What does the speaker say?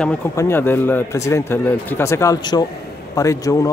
Siamo in compagnia del presidente del Tricase Calcio, pareggio 1